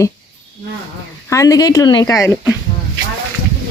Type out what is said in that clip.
అందుకే ఇట్లున్నాయి కాయలు.